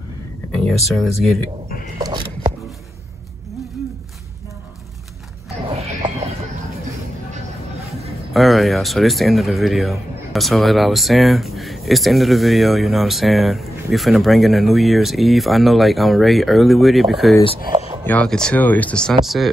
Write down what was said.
And yes, sir, let's get it. All right, y'all, so this is the end of the video. So like I was saying, it's the end of the video, you know what I'm saying? We finna bring in the New Year's Eve. I know like I'm ready early with it because y'all can tell it's the sunset.